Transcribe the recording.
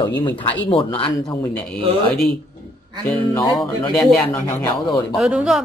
Kiểu như mình thả ít một nó ăn xong mình lại ấy đi. Chứ nó đen đen, nó héo héo rồi thì bỏ. Ừ đúng rồi.